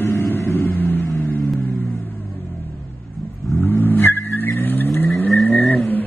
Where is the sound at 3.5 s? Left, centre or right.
Left.